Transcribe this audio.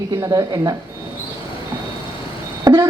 എന്ന്. അതിലൊരു